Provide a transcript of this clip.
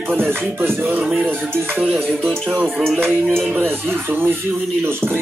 Pa' la cipa, se dormir, haciendo historia, haciendo chavo, Flow Ladinho en el Brasil, son mis hijos y ni los crío.